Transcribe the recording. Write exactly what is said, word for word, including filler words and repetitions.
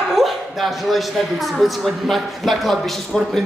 Да, желающие найдутся. Вот сегодня на, на кладбище скоро.